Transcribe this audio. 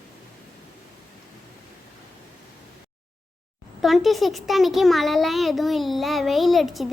26th அன்னைக்கு மழைலாம் எதுவும் இல்லை, வெயில் அடிச்சுது.